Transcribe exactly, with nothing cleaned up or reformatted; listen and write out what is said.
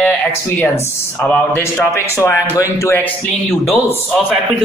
Experience about this topic, so I am going to explain you dose of epidural.